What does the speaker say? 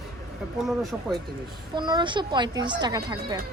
এটা 1535। 1535 টাকা থাকবে।